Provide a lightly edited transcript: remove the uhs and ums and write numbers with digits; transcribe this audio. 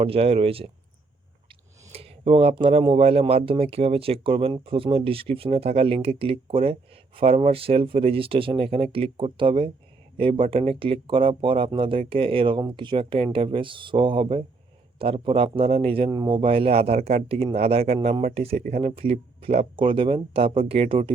পর্যায়ে রয়েছে। এবং আপনারা মোবাইলের মাধ্যমে কীভাবে চেক করবেন, প্রথমে ডিসক্রিপশনে থাকা লিঙ্কে ক্লিক করে farmer self registration এখানে ক্লিক করতে হবে। এই বাটনে ক্লিক করার পর আপনাদেরকে এরকম কিছু একটা ইন্টারফেস শো হবে। তারপর আপনারা নিজের মোবাইলে আধার কার্ড নাম্বারটি সেখানে ফিল আপ করে দেবেন। তারপর গেট ওটিপি।